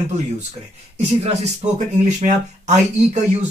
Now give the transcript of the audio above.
Use करें। इसी तरह से स्पोकन इंग्लिश में आप IE का यूज।